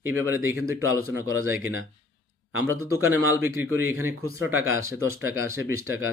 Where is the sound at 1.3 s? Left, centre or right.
Right.